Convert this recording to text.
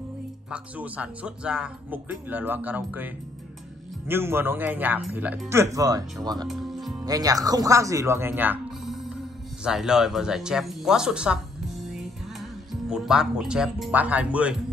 Mặc dù sản xuất ra mục đích là loa karaoke, nhưng mà nó nghe nhạc thì lại tuyệt vời các bạn ạ. Nghe nhạc không khác gì loa nghe nhạc. Giải lời và giải chép quá xuất sắc. Một bát một chép, bát 20.